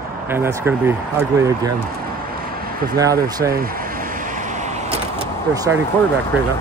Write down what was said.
And that's going to be ugly again, because now they're saying their starting quarterback